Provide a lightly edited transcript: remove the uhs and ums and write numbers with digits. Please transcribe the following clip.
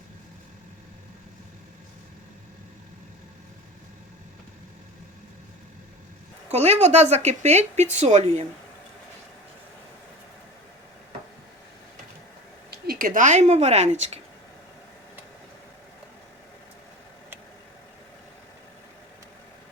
Коли вода закипить, підсолюємо. І кидаємо варенички.